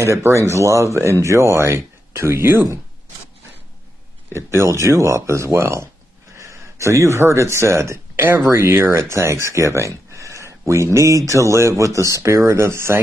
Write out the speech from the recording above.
And it brings love and joy to you. It builds you up as well. So you've heard it said every year at Thanksgiving, we need to live with the spirit of